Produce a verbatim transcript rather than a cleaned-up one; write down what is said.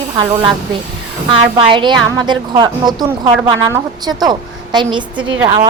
ভালো লাগবে। আর বাইরে আমাদের ঘর, নতুন ঘর বানানো হচ্ছে তো, তাই মিস্ত্রির আওয়াজ।